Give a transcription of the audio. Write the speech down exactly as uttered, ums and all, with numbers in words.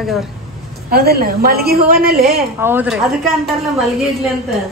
ಹೌದಿಲ್ಲ, ಮಲ್ಗಿ ಹೂವನಲ್ಲಿ. ಹೌದ್ರಿ. ಅದಕ್ಕ ಅಂತಾರಲ್ಲ ಮಲ್ಗಿ ಇಡ್ಲಿ ಅಂತ.